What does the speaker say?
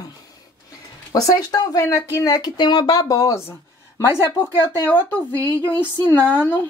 Vocês estão vendo aqui, né, que tem uma babosa. Mas é porque eu tenho outro vídeo ensinando.